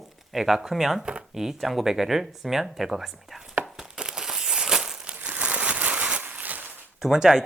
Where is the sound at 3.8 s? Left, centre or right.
Centre.